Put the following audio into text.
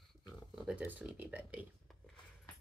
Oh, look at this sleepy baby.